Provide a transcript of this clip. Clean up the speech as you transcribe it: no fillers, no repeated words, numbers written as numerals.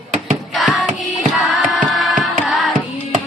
Ka ihahari.